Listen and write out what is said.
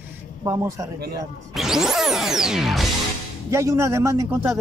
Vamos a retirarnos. Ya hay una demanda en contra de